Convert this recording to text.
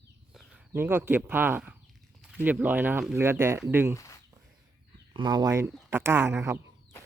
นี่ก็เก็บผ้า เรียบร้อยนะครับ เหลือแต่ดึง มาไว้ตะกร้านะครับ